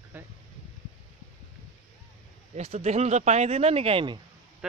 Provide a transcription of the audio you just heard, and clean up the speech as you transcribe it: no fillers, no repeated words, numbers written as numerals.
खै। यस्तो देख्नु त पाइँदैन नि काहीँ नि।